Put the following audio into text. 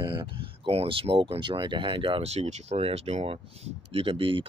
Going to smoke and drink and hang out and see what your friends doing. You can be